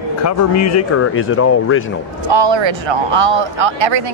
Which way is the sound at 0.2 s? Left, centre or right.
Left.